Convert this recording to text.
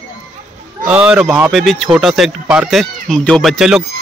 और वहाँ पे भी छोटा सा एक पार्क है जो बच्चे लोग।